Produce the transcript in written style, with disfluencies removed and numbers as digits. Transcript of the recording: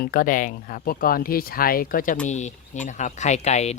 ก็แดงครับอุปกรณ์ที่ใช้ก็จะมีนี่นะครับ ไข่ไก่